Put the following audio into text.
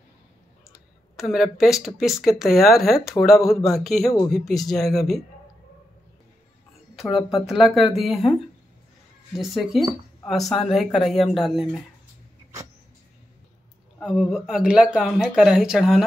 तो मेरा paste piece के तैयार है, थोड़ा बहुत बाकी है वो भी पीस जाएगा अभी। थोड़ा पतला कर दिए हैं जिससे कि आसान रहे कढ़ाई में डालने में। अब अगला काम है कढ़ाई चढ़ाना।